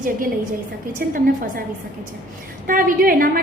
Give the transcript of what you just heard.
જગ્યાએ લઈ જઈ શકે છે અને તમને ફસાવી શકે છે. તો આ વિડીયો એના માટે.